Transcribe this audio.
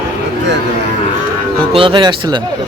কোথা থেকে আসছিলেন?